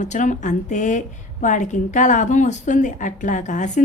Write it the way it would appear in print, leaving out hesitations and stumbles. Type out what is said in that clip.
సంవత్సరం అంతే, వాడికి ఇంకా లాభం వస్తుంది. అట్లా కాసింది.